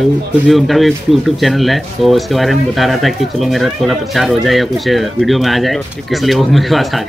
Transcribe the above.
खुद भी उनका भी यूट्यूब चैनल है, तो इसके बारे में बता रहा था कि चलो मेरा थोड़ा प्रचार हो जाए या कुछ वीडियो में आ जाए, इसलिए वो मेरे पास आ गए।